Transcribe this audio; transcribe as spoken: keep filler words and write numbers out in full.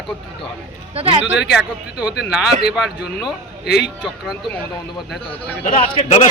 একত্রিত হবে। হিন্দুদেরকে একত্রিত হতে না দেবার জন্য এই চক্রান্ত মমতা বন্দ্যোপাধ্যায়ের তরফ থেকে। দাদা।